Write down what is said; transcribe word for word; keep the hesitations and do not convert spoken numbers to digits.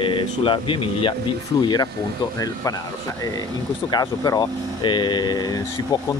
Sulla via Emilia di fluire appunto nel Panaro. Eh, in questo caso però eh, si può contare